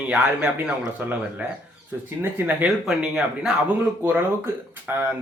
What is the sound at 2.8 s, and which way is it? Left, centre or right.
Speech, centre.